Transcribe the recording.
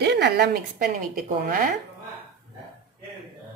நல்லா மிக்ஸ் பண்ணி விட்டுக்கோங்க.